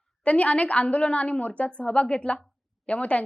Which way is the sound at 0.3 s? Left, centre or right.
Left.